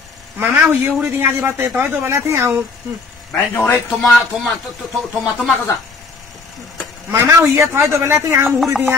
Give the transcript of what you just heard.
Mama hoye 20 tenga dibatte, toi do bele tenga un. Ben jore toma, toma, toma, toma koda. Mama hoye toi do bele tenga un 20 tenga.